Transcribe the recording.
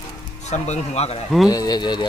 ซ้ำเบิงหัวก็ได้ เดี๋ยวเดี๋ยวเดี๋ยว